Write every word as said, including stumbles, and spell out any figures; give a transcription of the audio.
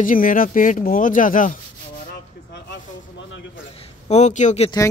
जी मेरा पेट बहुत ज़्यादा। हमारा आपके साथ आपका वो सामान आगे पड़ा है। Okay okay thank.